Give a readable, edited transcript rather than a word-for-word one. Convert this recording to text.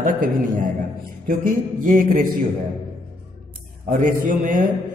कभी नहीं आएगा, क्योंकि ये एक रेशियो है और रेशियो में।